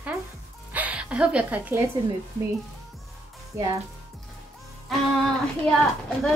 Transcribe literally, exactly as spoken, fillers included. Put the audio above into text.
Huh? I hope you're calculating with me. Yeah. Uh, here and then.